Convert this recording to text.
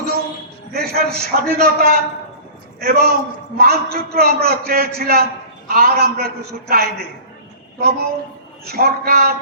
শুধু দেশের স্বাধীনতা এবং মানচিত্র আমরা চেয়েছিলাম, আর আমরা কিছু চাইনি। তবু সরকার।